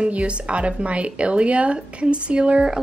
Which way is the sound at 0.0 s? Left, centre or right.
Right.